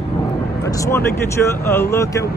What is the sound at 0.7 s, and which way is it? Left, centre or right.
Speech, centre.